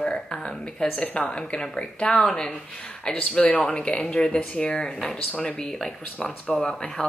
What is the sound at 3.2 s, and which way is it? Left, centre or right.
Speech, left.